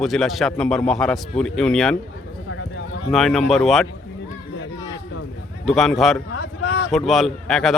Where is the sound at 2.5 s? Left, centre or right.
Left.